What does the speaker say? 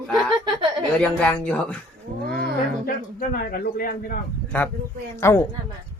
เดือเรียงแดงอยู่ครับ เจ้าหน่อยกับลูกเลี้ยงพี่น้อง ครับ เอ้า น่ามา